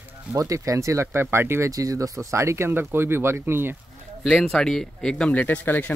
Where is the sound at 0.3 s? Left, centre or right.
Right.